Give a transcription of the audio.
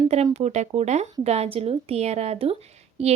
సాయంత్రం పూట కూడా గాజులు తీయరాదు.